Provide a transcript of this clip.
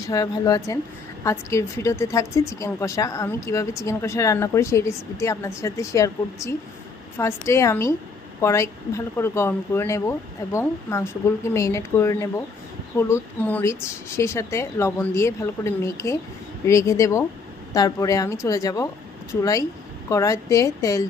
সবাই ভালো আছেন। আজকের ভিডিওতে থাকছে চিকেন কষা। আমি কিভাবে চিকেন কষা রান্না করি সেই রেসিপিটি আপনাদের সাথে শেয়ার করছি। ফার্স্টে আমি কড়াই ভালো করে গরম করে নেব এবং মাংসগুলোকে মেরিনেট করে নেব। হলুদ, মরিচ, সেই সাথে লবণ দিয়ে ভালো করে মেখে রেখে দেব। তারপরে আমি চলে যাব চুলাই। কড়াইতে তেল।